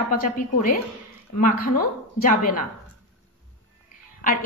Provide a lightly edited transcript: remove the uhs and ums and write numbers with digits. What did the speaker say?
চাপাচাপি করে মাখানো যাবে না। আর